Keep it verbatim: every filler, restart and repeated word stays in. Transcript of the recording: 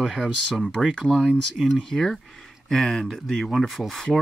Have some brake lines in here and the wonderful floor.